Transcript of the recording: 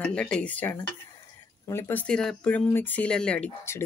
നല്ല ടേസ്റ്റാണ്. നമ്മളിപ്പോൾ സ്ഥിരം എപ്പോഴും മിക്സിയിലല്ലേ അടിച്ചെടുക്കുക.